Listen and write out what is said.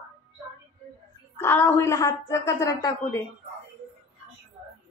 काळा होईल हात, कचऱ्यात टाकू दे.